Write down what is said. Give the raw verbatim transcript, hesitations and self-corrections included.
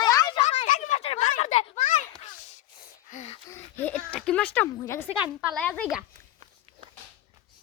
টাকি মাছটা বার কর দে। টাকি মাছটা মরে গেছে, আমি পালায়া যাই গা।